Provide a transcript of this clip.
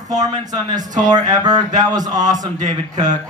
Performance on this tour ever. That was awesome, David Cook.